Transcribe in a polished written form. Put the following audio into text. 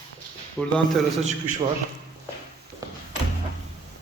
Buradan terasa çıkış var.